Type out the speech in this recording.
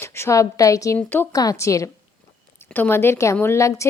সবটাই কিন্তু কাঁচের। তোমাদের কেমন লাগছে?